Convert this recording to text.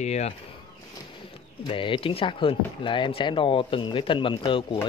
Thì để chính xác hơn là em sẽ đo từng cái thân mầm tơ của